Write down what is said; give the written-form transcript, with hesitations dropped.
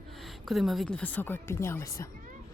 Куди ми високо піднялися.